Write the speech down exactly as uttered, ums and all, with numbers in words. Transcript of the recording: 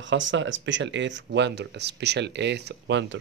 خاصة، a special eighth wonder، a special eighth wonder.